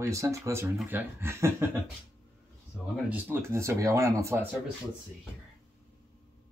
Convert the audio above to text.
Well, you sent glycerin, okay. So I'm going to just look at this over here. I want it on a flat surface. Let's see here.